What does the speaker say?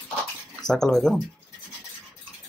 ಸಾಕಲ್ವ ಇದು?